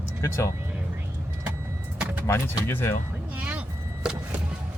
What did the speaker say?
그쵸? 많이 즐기세요. 그냥.